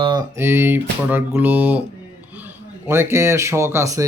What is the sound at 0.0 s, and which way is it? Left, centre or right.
Speech, centre.